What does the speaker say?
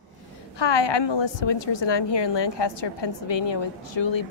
Hi, I'm Melissa Winters, and I'm here in Lancaster, Pennsylvania with Julie.